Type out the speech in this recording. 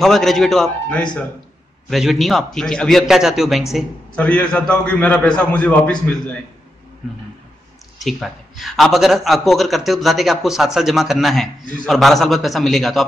हुआ ग्रेजुएट हो आप? नहीं सर। ग्रेजुएट नहीं हो आप, ठीक है। अभी आप क्या चाहते हो बैंक से? सर ये चाहता हूँ कि मेरा पैसा मुझे वापस मिल जाए। ठीक बात है। आप अगर आपको अगर करते हो तो बताते कि आपको 7 साल जमा करना है और 12 साल बाद पैसा मिलेगा, तो आप।